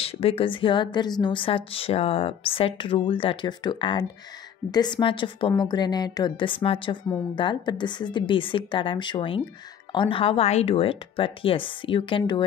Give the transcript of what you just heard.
Because here there is no such set rule that you have to add this much of pomegranate or this much of moong dal, but this is the basic that I'm showing on how I do it. But yes, you can do